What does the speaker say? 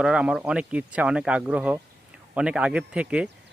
করার আমার অনেক ইচ্ছা, অনেক আগ্রহ, অনেক আগের থেকে।